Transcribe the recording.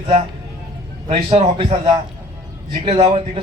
जा, रजिस्टर ऑफिसला जा, जिकडे जावं तिकडे.